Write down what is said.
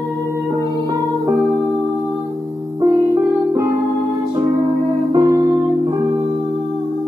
Hurry along with the measurement.